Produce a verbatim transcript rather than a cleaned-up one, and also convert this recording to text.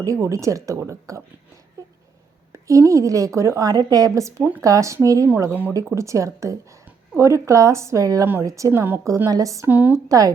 പൊടി കൂടി ചേർത്ത് കൊടുക്കാം. ഇനി ഇതിലേക്കൊരു അര ടേബിൾ സ്പൂൺ കാശ്മീരി മുളകും പൊടി കൂടി ചേർത്ത് ഒരു ഗ്ലാസ് വെള്ളമൊഴിച്ച് നമുക്കിത് നല്ല സ്മൂത്തായിട്ട്.